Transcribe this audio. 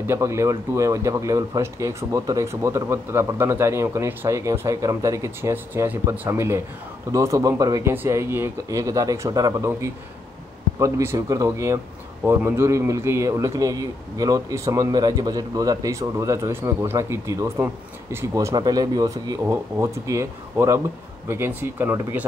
अध्यापक लेवल 2 एवं अध्यापक लेवल फर्स्ट के 172 172 पद तथा प्रधानाचार्य एवं कनिष्ठ सहायक एवं सहायक कर्मचारी के 86 86 पद शामिल है। तो दोस्तों बम्पर वैकेंसी आएगी 1118 पदों की, पद भी स्वीकृत हो गए हैं और मंजूरी भी मिल गई है। उल्लेखनीय है कि गहलोत इस संबंध में राज्य बजट 2023 और 2024 में घोषणा की थी। दोस्तों इसकी घोषणा पहले भी हो चुकी है और अब वैकेंसी का नोटिफिकेशन।